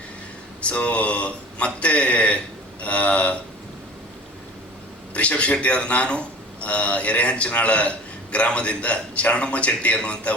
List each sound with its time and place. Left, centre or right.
0.6 s speech: left
5.1 s speech: left